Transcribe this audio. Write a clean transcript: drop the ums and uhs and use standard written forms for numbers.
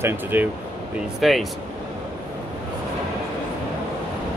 Tend to do these days.